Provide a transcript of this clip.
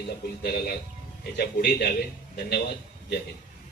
जिल्हा पोलीस दलाला याच्या पुढे द्यावे. धन्यवाद. जय हिंद.